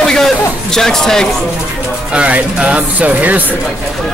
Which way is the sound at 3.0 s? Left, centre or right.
Right.